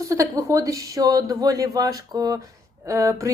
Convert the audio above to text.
Просто так виходить, що доволі важко.